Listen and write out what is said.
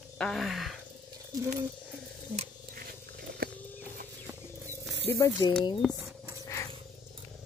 Ah. Di ba, James?